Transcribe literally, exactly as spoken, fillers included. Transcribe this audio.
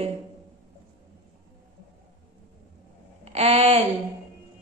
L.